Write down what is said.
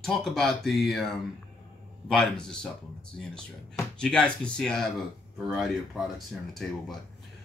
Talk about the vitamins and supplements, the Unistrep. As you guys can see, I have a variety of products here on the table, but